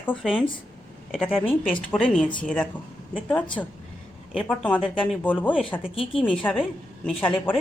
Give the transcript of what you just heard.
দেখো ফ্রেন্ডস, এটাকে আমি পেস্ট করে নিয়েছি, এ দেখো, দেখতে পাচ্ছ? এরপর তোমাদেরকে আমি বলবো এর সাথে কি কি মেশাবে, মেশালে পরে।